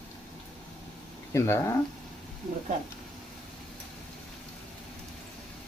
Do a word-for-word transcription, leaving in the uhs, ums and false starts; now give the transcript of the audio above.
కింద. ఉడకాలి.